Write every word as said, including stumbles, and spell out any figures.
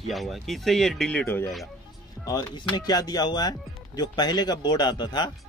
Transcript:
किया हुआ है कि इससे ये डिलीट हो जाएगा। और इसमें क्या दिया हुआ है, जो पहले का बोर्ड आता था।